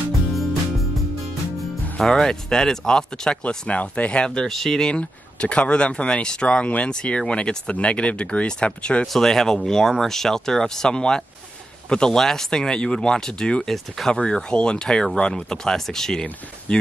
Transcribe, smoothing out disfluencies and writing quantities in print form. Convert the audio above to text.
All right, that is off the checklist now. They have their sheeting to cover them from any strong winds here when it gets to negative degrees temperature, so they have a warmer shelter of somewhat. But the last thing that you would want to do is to cover your whole entire run with the plastic sheeting. You